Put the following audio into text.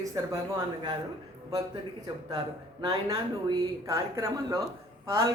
భగవాన్ గారు భక్తుడికి చెప్తారు, నాయనా నువ్వు ఈ కార్యక్రమంలో.